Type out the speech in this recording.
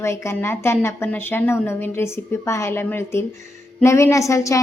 नातेवाईकांना, त्यांना पण अशा नवनवीन रेसिपी पाहायला मिळतील. नवीन असाल.